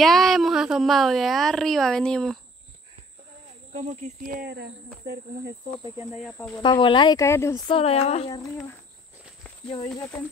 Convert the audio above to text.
Ya hemos asomado de arriba, venimos. Como quisiera hacer como ese sope que anda allá para volar. Para volar y caer de un solo allá abajo. Allá arriba. Yo iba.